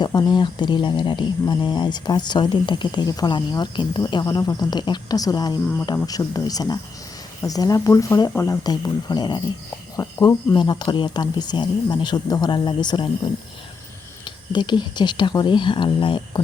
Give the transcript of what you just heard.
অনেক দেরি লাগে আর মানে আজ 5-6 দিন থাকি তাই ফলানি হর, কিন্তু এখনও পর্যন্ত একটা সুরা আর মোটামুটি শুদ্ধ হয়েছে না। ও জেলা ভুল পড়ে ওলাও তাই ভুল পড়ে আর খুব মেহনত করি আর টান পিছে আর মানে শুদ্ধ করার লাগে চুরাইন কইন। দেখি চেষ্টা করি আল্লাহ।